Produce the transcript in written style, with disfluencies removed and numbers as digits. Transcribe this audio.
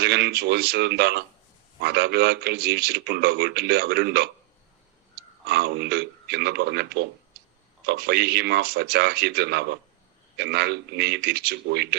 പ്രവാചകൻ ചോദിച്ചത് എന്താണ്? മാതാപിതാക്കൾ ജീവിച്ചിരിപ്പുണ്ടോ? വീട്ടില് അവരുണ്ടോ? ആ ഉണ്ട് എന്ന് പറഞ്ഞപ്പോ ഫഫൈഹിമ ഫജാഹിദ് എന്നവർ, എന്നാൽ നീ തിരിച്ചു പോയിട്ട്